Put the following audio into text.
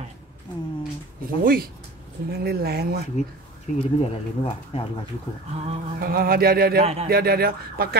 โอ้ยคุณแม่งเล่นแรงว่ะ ชีวิตกูจะไม่เหลืออะไรเลยนี่หว่าไม่เอาดีกว่าชีวิตกู เดี๋ยว ประกาศ